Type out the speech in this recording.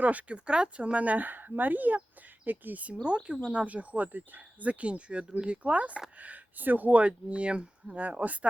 Трошки вкратце, у мене Марія, якій 7 років, вона вже ходить, закінчує другий клас. Сьогодні останній.